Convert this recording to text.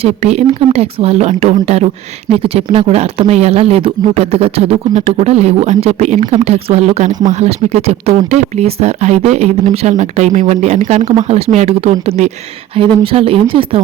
చెప్పి income tax వాళ్ళు అంటూ ఉంటారు. నీకు చెప్పినా కూడా అర్థమయ్యేలా లేదు, నువ్వు పెద్దగా చదువుకున్నట్టు కూడా లేవు అని చెప్పి ఇన్కమ్ ట్యాక్స్ వాళ్ళు కనక మహాలక్ష్మికి చెప్తూ ఉంటే, ప్లీజ్ సార్ 5 నిమిషాలు నాకు టైం ఇవ్వండి అని కనక మహాలక్ష్మి అడుగుతూ ఉంటుంది. 5 నిమిషాలు ఏం చేస్తావు?